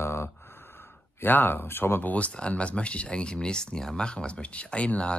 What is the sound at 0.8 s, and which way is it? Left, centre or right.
Speech, left.